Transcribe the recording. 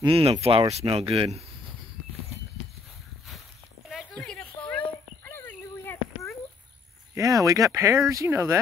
The flowers smell good. Can I go get a bowl? I never knew we had fruit. Yeah, we got pears, you know that.